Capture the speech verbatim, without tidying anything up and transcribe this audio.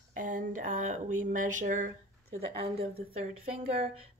And uh, we measure to the end of the third finger.